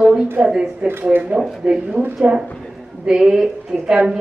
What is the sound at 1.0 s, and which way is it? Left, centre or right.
A woman's voice, right.